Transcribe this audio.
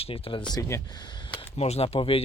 Tradycyjnie można powiedzieć.